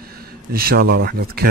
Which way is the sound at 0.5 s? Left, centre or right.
Right.